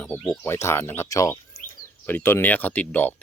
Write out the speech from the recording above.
ผมปลูกไว้ทานนะครับ ชอบ พอดีต้นนี้เขาติดดอก